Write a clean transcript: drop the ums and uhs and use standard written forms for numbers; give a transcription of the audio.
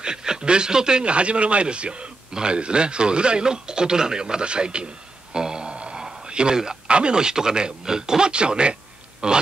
ベスト10が始まる前ですよ。前ですね。そうです。ぐらいのことなのよ、まだ最近。今雨の日とかね、もう困っちゃうね。